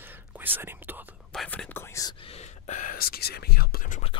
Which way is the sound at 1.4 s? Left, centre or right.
Left.